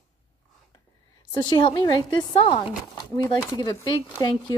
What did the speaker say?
So she helped me write this song. We'd like to give a big thank you.